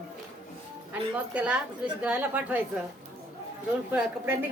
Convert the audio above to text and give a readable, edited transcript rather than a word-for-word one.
आणि मग त्याला दुसऱ्या दिवशी दळायला पाठवायचं. दोन कपड्यांनी.